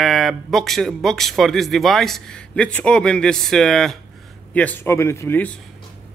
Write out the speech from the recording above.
Box for this device. Let's open this. Yes, open it please.